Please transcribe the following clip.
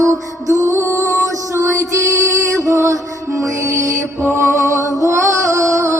Душу й тіло ми положим.